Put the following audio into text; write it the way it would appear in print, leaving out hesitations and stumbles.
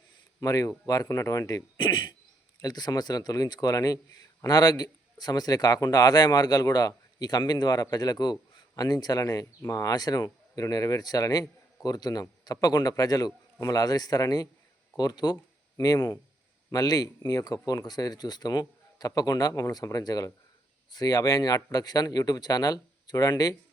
మరియు వారికి ఉన్నటువంటి హెల్త్ సమస్యలను తొలగించుకోవాలని, అనారోగ్య సమస్యలే కాకుండా ఆదాయ మార్గాలు కూడా ఈ కంపెనీ ద్వారా ప్రజలకు అందించాలనే మా ఆశను మీరు నెరవేర్చాలని కోరుతున్నాం. తప్పకుండా ప్రజలు మమ్మల్ని ఆదరిస్తారని కోరుతూ మేము మళ్ళీ మీ యొక్క ఫోన్ కోసం ఎదురు చూస్తాము. తప్పకుండా మమ్మల్ని సంప్రదించగలరు. Shri Abhayanjaneya art production YouTube channel చూడండి.